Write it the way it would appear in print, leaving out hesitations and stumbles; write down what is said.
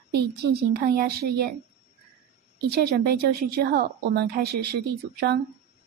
并进行抗压试验。一切准备就绪之后，我们开始实地组装。